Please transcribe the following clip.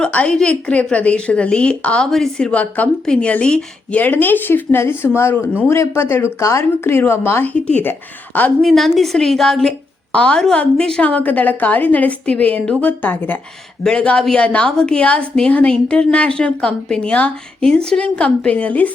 5 ಎಕರೆ ಪ್ರದೇಶದಲ್ಲಿ ಆವರಿಸಿರುವ ಕಂಪನಿಯಲ್ಲಿ ಎರಡನೇ ಶಿಫ್ಟ್ನಲ್ಲಿ ಸುಮಾರು 172 ಕಾರ್ಮಿಕರು ಇರುವ ಮಾಹಿತಿ ಇದೆ. ಅಗ್ನಿ ನಂದಿಸಲು ಈಗಾಗಲೇ ಆರು ಅಗ್ನಿಶಾಮಕ ದಳ ಕಾರ್ಯ ನಡೆಸುತ್ತಿವೆ ಎಂದು ಗೊತ್ತಾಗಿದೆ. ಬೆಳಗಾವಿಯ ನಾವಗೆಯ ಸ್ನೇಹನ ಇಂಟರ್ನ್ಯಾಷನಲ್ ಕಂಪನಿಯ ಇನ್ಸುಲಿನ್ ಕಂಪನಿಯಲ್ಲಿ.